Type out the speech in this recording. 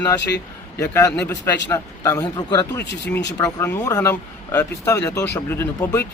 Нашій, яка небезпечна, там Генпрокуратурі чи всім іншим правоохоронним органам, підстави для того, щоб людину побити.